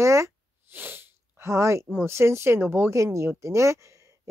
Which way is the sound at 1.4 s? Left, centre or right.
Right.